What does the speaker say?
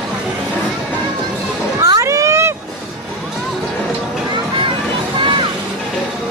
Արի!